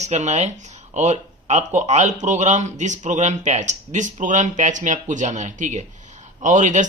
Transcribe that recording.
करना है और आपको all program, this program patch, this program patch में आपको जाना है, ठीक है। और इधर।